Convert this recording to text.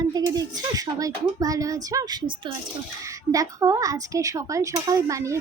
থেকে দেখছো সবাই খুব ভালো আছো আর সুস্থ আছো। দেখো আজকে সকাল সকাল বানিয়ে।